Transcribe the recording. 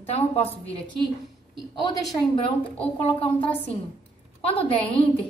Então, eu posso vir aqui e ou deixar em branco ou colocar um tracinho. Quando eu der Enter,